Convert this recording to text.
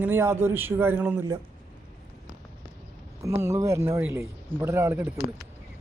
യാതൊരു ഇഷ്യൂ കാര്യങ്ങളൊന്നുമില്ല. അപ്പം നമ്മൾ വരുന്ന വഴിയിലേ ഇവിടെ ഒരാൾ കിടക്കുന്നുണ്ട്.